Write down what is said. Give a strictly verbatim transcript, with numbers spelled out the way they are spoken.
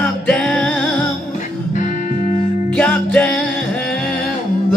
Goddamn, goddamn.